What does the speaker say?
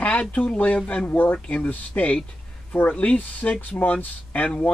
Had to live and work in the state for at least 6 months and 1